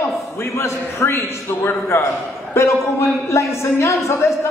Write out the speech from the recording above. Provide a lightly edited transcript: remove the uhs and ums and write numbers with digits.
We must preach the Word of God. Pero como la enseñanza de esta